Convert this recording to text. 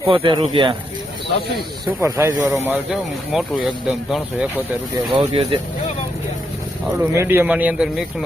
71 રૂપિયા. Super size વાળો માલ છે, મોટું એકદમ. 371 રૂપિયા ભાવ થયો છે. આવડું મીડિયમ આની અંદર મિક્સમાં.